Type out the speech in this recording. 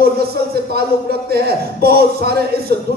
नस्ल से ताल्लुक रखते हैं। बहुत सारे इस।